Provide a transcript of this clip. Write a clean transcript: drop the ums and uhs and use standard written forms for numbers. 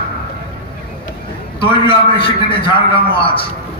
তৈরি হবে, সেখানে ঝাড়গ্রামও আছে।